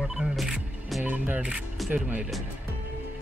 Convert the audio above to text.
ഇതിന്റെ അടുത്തൊരു മയിൽ.